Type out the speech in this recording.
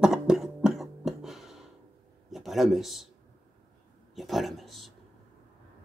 Il n'y a pas la messe. Il n'y a pas la messe.